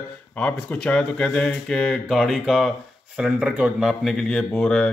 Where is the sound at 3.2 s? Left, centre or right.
Centre.